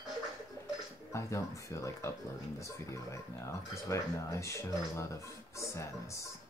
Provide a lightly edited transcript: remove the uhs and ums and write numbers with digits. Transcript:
I don't feel like uploading this video right now, because right now I show a lot of sadness.